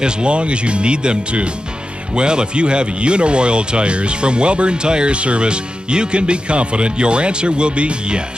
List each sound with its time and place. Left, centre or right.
0.0 s speech: right